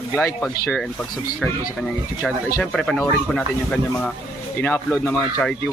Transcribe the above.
Like, pag-share, and pag-subscribe po sa kanyang YouTube channel. Ay syempre, panoorin po natin yung kanyang mga ina-upload na mga charity.